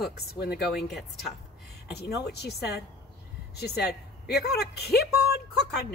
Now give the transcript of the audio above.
Cooks when the going gets tough. And you know what she said? She said, you gotta keep on cooking.